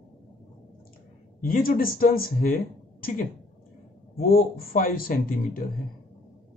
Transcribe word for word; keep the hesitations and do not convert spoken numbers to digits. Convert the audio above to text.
ये जो डिस्टेंस है, ठीक है, वो फाइव सेंटीमीटर है।